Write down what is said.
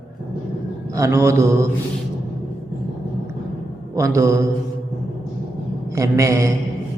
ಅನ್ನುವುದು ಒಂದು ಹೆಮ್ಮೆ.